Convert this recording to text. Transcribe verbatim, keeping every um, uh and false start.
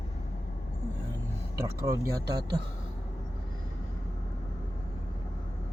Ayan, truck road yata to.